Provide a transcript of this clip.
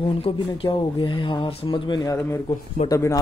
Phone को भी ना क्या हो गया है यार, समझ में नहीं आ रहा मेरे को। बट अभी ना।